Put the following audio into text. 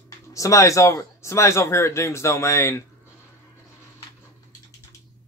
Somebody's over here at Doom's Domain.